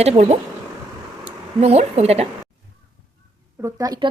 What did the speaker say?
এটা পড়বো, নোঙর কবিতাটা। রোদটা একটু।